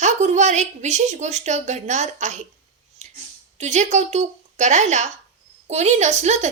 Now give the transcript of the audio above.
हा गुरुवार एक विशेष गोष्ट घडणार आहे. तुझे कौतुक करायला कोणी नसलं तरी.